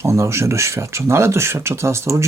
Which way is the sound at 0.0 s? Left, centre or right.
Right.